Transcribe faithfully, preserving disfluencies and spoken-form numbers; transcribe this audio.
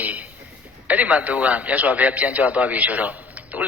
အဲ့ဒီမှာသူကမြတ်စွာဘုရားပြန်ကြွသွားပြီဆိုတော့သူ